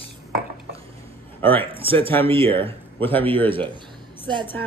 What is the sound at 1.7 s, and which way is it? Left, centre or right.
Speech, centre.